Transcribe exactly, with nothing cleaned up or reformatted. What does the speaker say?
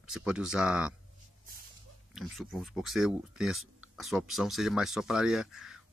Você pode usar, vamos supor, vamos supor que você tenha a sua opção seja mais só para área.